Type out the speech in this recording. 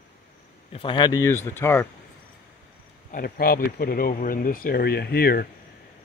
If I had to use the tarp, I'd have probably put it over in this area here.